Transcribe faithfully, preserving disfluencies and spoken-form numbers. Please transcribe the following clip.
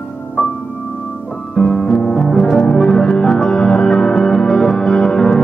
(no speech)